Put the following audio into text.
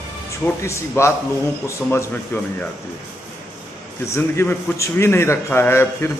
छोटी सी बात लोगों को समझ में क्यों नहीं आती है कि जिंदगी में कुछ भी नहीं रखा है, फिर।